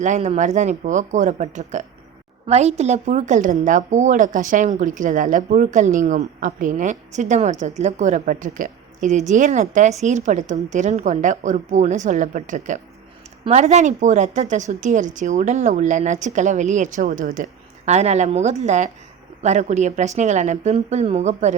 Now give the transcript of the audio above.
இந்த மருதாணி பூவை கூறப்பட்டிருக்கு. வயிற்றுல புழுக்கள் இருந்தால் பூவோட கஷாயம் குடிக்கிறதால புழுக்கள் நீங்கும் அப்படின்னு சித்த மருத்துவத்தில் கூறப்பட்டிருக்கு. இது ஜீரணத்தை சீர்படுத்தும் திறன் கொண்ட ஒரு பூன்னு சொல்லப்பட்டிருக்கு. மருதாணி பூ ரத்தத்தை சுத்திகரித்து உடலில் உள்ள நச்சுக்களை வெளியேற்ற உதவுது. அதனால் முகத்தில் வரக்கூடிய பிரச்சனைகளான பிம்பிள், முகப்பரு.